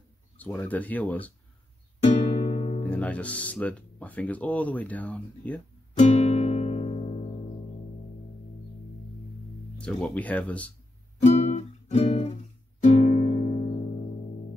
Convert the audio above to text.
So what I did here was, and then I just slid my fingers all the way down here. So what we have is.